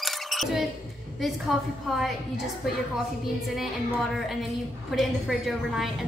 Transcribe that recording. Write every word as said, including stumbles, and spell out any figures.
With this coffee pot, you just put your coffee beans in it and water, and then you put it in the fridge overnight. And